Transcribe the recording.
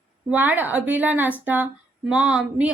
वाढ अभिला नाश्ता. मॉम, मी.